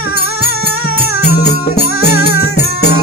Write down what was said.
(no speech)